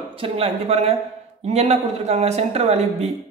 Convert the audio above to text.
சரிங்களா? இங்கே பாருங்கள், இங்கே என்ன கொடுத்துருக்காங்க? Centre value B.